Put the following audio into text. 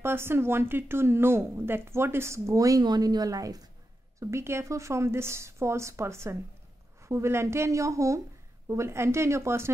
Person wanted to know that what is going on in your life. So be careful from this false person who will enter in your home, who will enter in your personal.